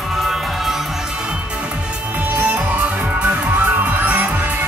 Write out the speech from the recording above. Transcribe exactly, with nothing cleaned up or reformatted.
(no speech)